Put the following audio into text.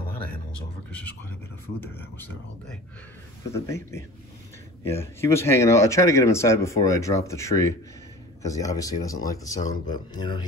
A lot of animals over because there's quite a bit of food there that was there all day for the baby. Yeah, he was hanging out. I tried to get him inside before I dropped the tree because he obviously doesn't like the sound, but you know,